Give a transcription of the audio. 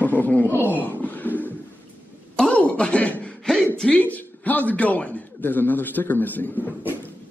Oh, hey, Teach. How's it going? There's another sticker missing.